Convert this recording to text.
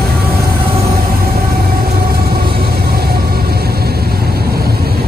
(no speech)